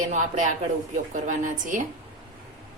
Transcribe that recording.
એનો આપણે આગળ ઉપયોગ કરવાના છીએ.